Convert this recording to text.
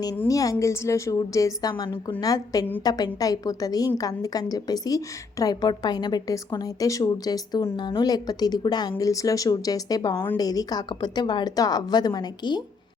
ఎన్ని యాంగిల్స్లో షూట్ చేస్తాం అనుకున్నా పెంట పెంట అయిపోతుంది. ఇంకా అందుకని చెప్పేసి ట్రైపాడ్ పైన పెట్టేసుకొని అయితే షూట్ చేస్తూ ఉన్నాను. లేకపోతే ఇది కూడా యాంగిల్స్లో షూట్ చేస్తే బాగుండేది, కాకపోతే వాడితో అవ్వదు మనకి.